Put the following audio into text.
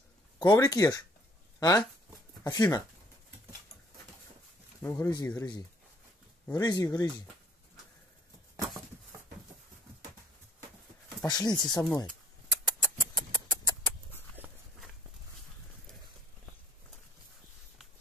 Коврик ешь? А? Афина? Ну, грызи, грызи. Грызи, грызи. Пошлите со мной.